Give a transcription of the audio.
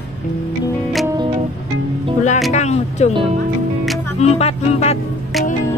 Belakang ujung 44.